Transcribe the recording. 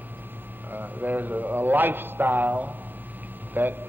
There's a lifestyle that